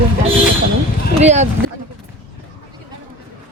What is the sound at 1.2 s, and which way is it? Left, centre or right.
Speech, centre.